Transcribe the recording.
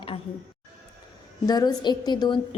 आहे. दररोज 1 ते 2.